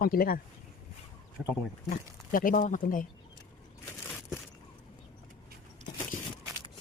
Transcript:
ร้อมกินเลยค่ะ สองถุงเลย เลือกเลยบ่มักตรงใด